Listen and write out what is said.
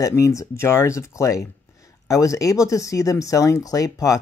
That means jars of clay. I was able to see them selling clay pots.